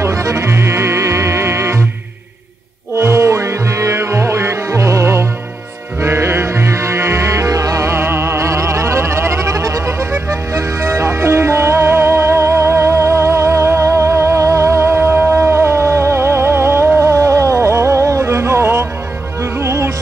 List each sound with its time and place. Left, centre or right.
0.0 s music: right
3.0 s music: right